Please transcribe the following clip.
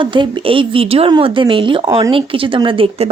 এই ভিডিওর মধ্যে মেইনলি অনেক কিছু তোমরা দেখতে।